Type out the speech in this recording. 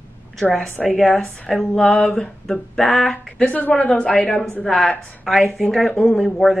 dress, I guess. I love the back. This is one of those items that I think I only wore